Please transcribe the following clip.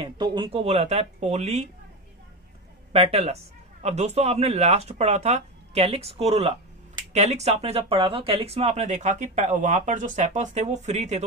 तो उनको बोला जाता है पॉलीपेटलस। अब दोस्तों आपने लास्ट पढ़ा था calyx Corolla. Calyx आपने जब पढ़ा था, कैलिक्स में आपने देखा कि वहां पर जो सेपल्स थे वो फ्री थे, तो।